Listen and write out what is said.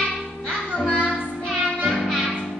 My gloves and a hat.